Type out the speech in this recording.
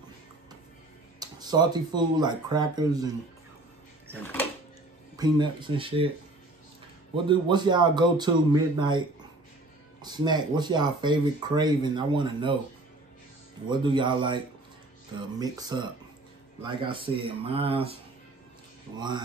Salty food like crackers and peanuts and shit. What's y'all go-to midnight snack? What's y'all favorite craving? I want to know. What do y'all like to mix up? Like I said, mine's wine.